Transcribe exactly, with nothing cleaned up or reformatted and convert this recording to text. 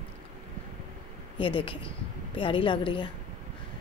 ये देखें, प्यारी लग रही है।